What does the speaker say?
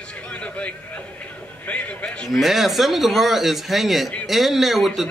Man, Sammy Guevara is hanging in there with the